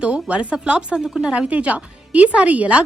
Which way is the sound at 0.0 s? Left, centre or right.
Right.